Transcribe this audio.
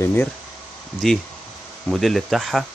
مير دي الموديل بتاعها.